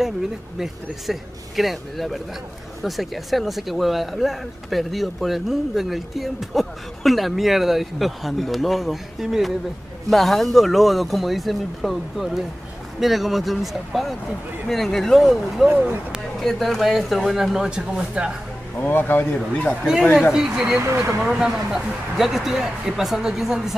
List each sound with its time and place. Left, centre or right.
1.1 s speech: centre
18.8 s speech: left
20.3 s speech: centre
20.8 s speech: right
21.2 s speech: centre